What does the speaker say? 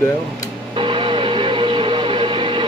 Down.